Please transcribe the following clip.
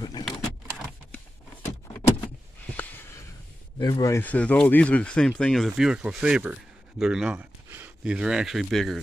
Everybody says, oh, these are the same thing as a Buick LeSabre. They're not. These are actually bigger.